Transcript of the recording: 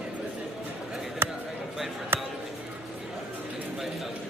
Okay, then I can buy for 1,000. I can buy 1,000.